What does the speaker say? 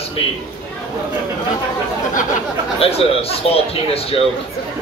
Meat. That's a small penis joke.